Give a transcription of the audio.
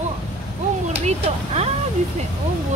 Un burrito. Ah, dice un burrito.